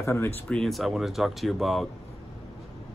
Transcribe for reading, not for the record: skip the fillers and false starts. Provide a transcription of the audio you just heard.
I've had an experience I wanted to talk to you about.